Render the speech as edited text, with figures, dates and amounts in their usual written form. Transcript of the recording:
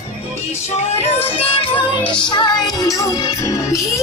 শরতে বর্ষাইল।